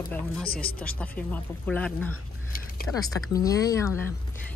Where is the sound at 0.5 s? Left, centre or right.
Left.